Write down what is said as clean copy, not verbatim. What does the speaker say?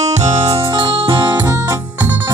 (no speech)